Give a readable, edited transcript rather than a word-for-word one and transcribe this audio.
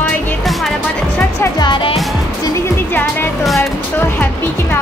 और ये तो हमारा बहुत अच्छा अच्छा जा रहा है, जल्दी जल्दी जा रहा है, तो I am so happy कि मैं।